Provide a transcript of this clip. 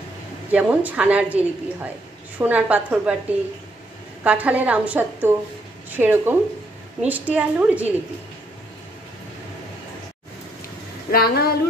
যেমন ছানার জিলিপি হয়, সোনার পাথর বাটি, কাঁঠালের আমসত্ত্ব, সেরকম মিষ্টি আলুর জিলিপি। রাঙা আলুর।